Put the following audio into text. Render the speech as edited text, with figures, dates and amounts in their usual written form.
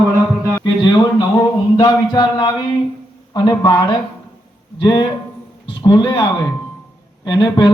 વડાપ્રધાન કે જેઓ નવો ઉમદા વિચાર લાવી અને બાળક જે સ્કૂલે આવે એને પહેલા.